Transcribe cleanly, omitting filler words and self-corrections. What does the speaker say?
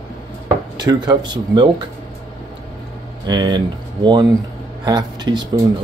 2 cups of milk and 1/2 teaspoon